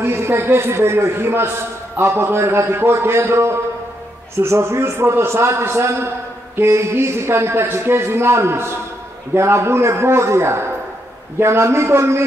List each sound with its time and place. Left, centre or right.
0.0 s a man's voice: right